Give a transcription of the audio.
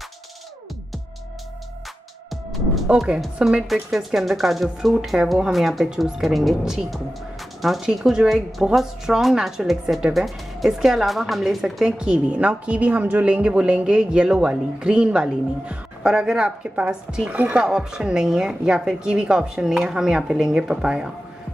Okay, so mid breakfast के अंदर का जो फ्रूट है वो हम यहाँ पे चूज़ करेंगे चीकू। Now चीकू जो है एक बहुत strong natural laxative है। इसके अलावा हम ले सकते हैं kiwi. Now kiwi हम जो लेंगे वो लेंगे येलो वाली, ग्रीन वाली नहीं। और अगर आपके पास चीकू का ऑप्शन नहीं है या फिर कीवी का ऑप्शन नहीं है, हम यहाँ पे लेंगे पपाया।